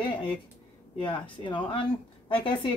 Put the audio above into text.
And yes, you know, and like I say,